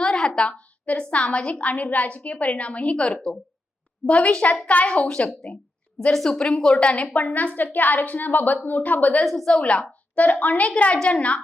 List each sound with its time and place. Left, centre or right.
0.0 s a sound: centre
0.9 s a woman's voice: left
6.1 s a woman's voice: centre; by 9.2 s left
9.2 s a woman's voice: centre
9.5 s a woman's voice: left